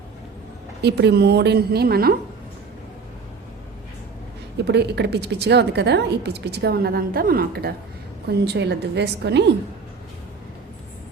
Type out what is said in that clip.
ఇప్పుడు ఈ మూడింటిని మనం ఇప్పుడు ఇక్కడ పిచ్చి పిచ్చిగా ఉంది కదా, ఈ పిచ్చి పిచ్చిగా ఉన్నదంతా మనం అక్కడ కొంచెం ఇలా దువ్వేసుకొని.